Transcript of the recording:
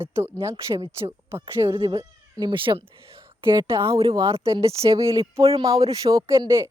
ഞാൻ ക്ഷമിച്ചു. പക്ഷേ ഒരു നിമിഷം കേട്ട ആ ഒരു വാർത്ത എന്റെ ചെവിയിൽ ഇപ്പോഴും ആ ഒരു ഷോക്ക് എന്റെ.